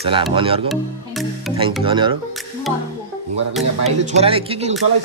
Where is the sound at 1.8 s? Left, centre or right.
Centre.